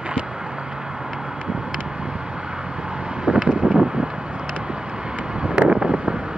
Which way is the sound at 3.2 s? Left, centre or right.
Right.